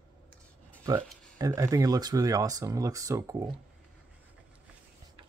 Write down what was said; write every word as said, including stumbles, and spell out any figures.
But I, I think it looks really awesome. It looks so cool.